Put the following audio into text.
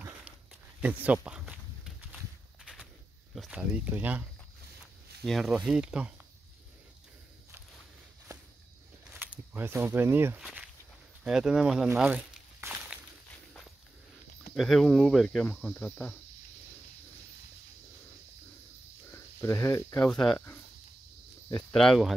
En sopa. Tostadito ya. Bien rojito. Y pues eso hemos venido. Allá tenemos la nave. Ese es un Uber que hemos contratado. Pero ese causa estragos.